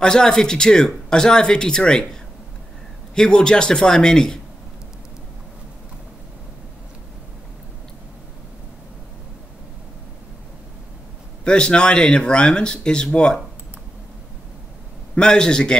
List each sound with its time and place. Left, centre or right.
0.0 s speech: centre
3.2 s speech: centre
11.4 s speech: centre
15.1 s speech: centre